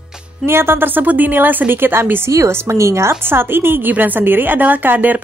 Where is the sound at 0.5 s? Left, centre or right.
Right.